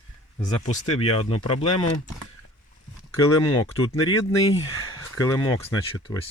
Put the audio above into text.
Запустив я одну проблему. Килимок тут не рідний. Килимок, значить, ось.